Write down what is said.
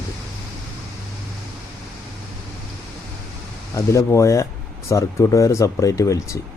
അതിലെ പോയ circuit wire separate വലിച്ച്.